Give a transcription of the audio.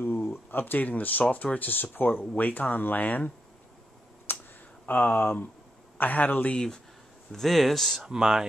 Updating the software to support Wake on LAN, I had to leave this, my